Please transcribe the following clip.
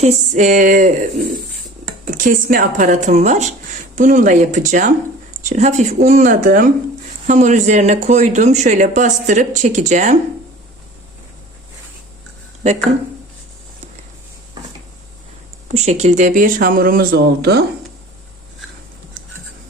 Kesme aparatım var. Bununla yapacağım. Şimdi hafif unladım. Hamur üzerine koydum. Şöyle bastırıp çekeceğim. Bakın. Bu şekilde bir hamurumuz oldu.